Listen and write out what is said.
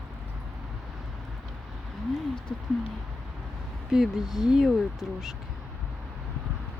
Воняє тут мені. Під'їли трошки.